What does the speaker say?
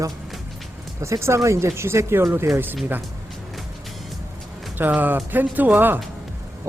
자, 색상은 이제 쥐색 계열로 되어 있습니다. 자, 텐트와